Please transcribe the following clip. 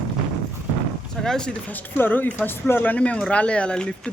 So guys, ఇది first floor. ఈ first ఫ్లోర్లోనే మేము రాలేయాలి లిఫ్ట్.